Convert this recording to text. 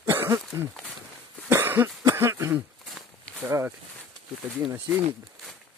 Так, тут один осенник.